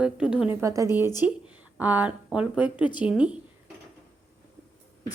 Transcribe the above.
একটু ধনেপাতা দিয়েছি আর অল্প একটু চিনি।